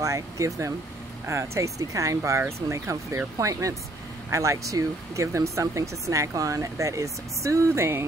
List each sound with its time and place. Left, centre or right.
0.0 s speech: right